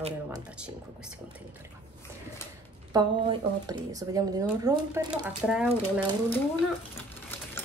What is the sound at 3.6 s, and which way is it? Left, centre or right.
Speech, centre.